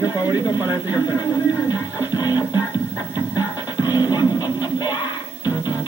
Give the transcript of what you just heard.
Favoritos para este campeonato.